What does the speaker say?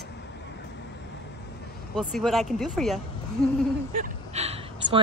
We'll see what I can do for you. Just want